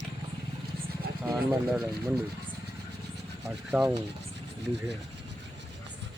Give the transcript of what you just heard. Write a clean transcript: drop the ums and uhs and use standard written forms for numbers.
આ હનુમાન દાદાનું મંદિર, આ સાઉન્ડ બધું છે.